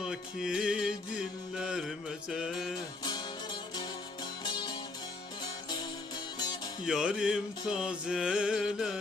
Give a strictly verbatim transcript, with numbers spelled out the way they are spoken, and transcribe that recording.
Ki diller meze. Yarim tazeler.